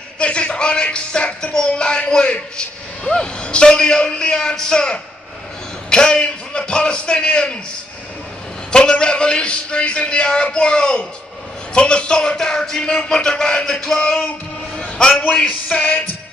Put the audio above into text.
This is unacceptable language. So the only answer came from the Palestinians, from the revolutionaries in the Arab world, from the solidarity movement around the globe, and we said,